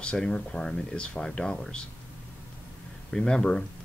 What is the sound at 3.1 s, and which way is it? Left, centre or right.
Speech, centre.